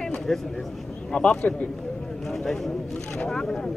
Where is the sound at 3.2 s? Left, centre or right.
Centre.